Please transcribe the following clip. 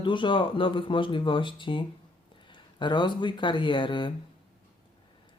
Dużo nowych możliwości, rozwój kariery.